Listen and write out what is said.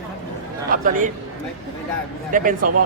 ครับตอนนี้ ไม่ได้ ได้เป็นสว.